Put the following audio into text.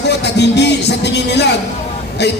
At hindi sa tingin nila ay.